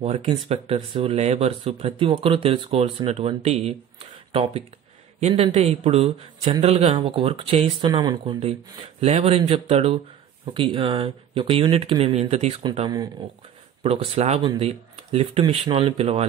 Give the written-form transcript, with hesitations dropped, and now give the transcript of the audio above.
Work inspectors, labours ప్రతి ఒక్కరూ తెలుసుకోవాల్సినటువంటి టాపిక్ ఏంటంటే, ఇప్పుడు జనరల్గా ఒక వర్క్ చేయిస్తున్నాం అనుకోండి, లేబర్ ఏం చెప్తాడు, ఒక యూనిట్కి మేము ఇంత తీసుకుంటాము. ఇప్పుడు ఒక స్లాబ్ ఉంది, లిఫ్ట్ మిషన్ వాళ్ళని పిలవాలి.